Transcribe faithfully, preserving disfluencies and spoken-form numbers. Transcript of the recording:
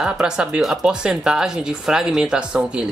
Para saber a porcentagem de fragmentação que ele